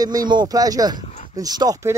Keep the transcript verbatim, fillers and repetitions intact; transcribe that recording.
Give me more pleasure than stopping.